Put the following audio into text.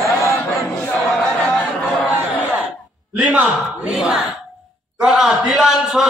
5. Keadilan sosial.